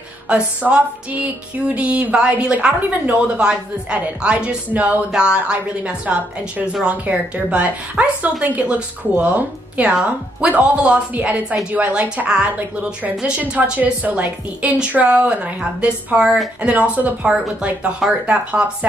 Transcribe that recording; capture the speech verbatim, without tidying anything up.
A softy, cutie, vibey. Like, I don't even know the vibes of this edit. I just know that I really messed up and chose the wrong character, but I still think it looks cool. Yeah. With all velocity edits I do, I like to add like little transition touches. So like the intro, and then I have this part, and then also the part with like the heart that pops